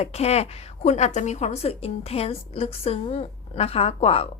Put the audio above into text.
แค่คุณอาจจะมีความรู้สึก intense ลึกซึ้งนะคะกว่า